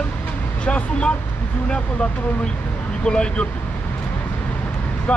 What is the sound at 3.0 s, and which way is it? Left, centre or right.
Speech, left.